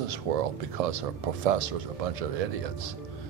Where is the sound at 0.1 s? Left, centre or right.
Right.